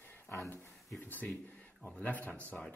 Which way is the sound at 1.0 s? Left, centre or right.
Left.